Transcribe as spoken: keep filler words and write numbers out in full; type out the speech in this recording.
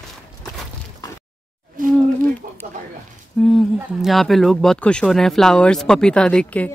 यहाँ पे लोग बहुत खुश हो रहे हैं फ्लावर्स, पपीता देख के।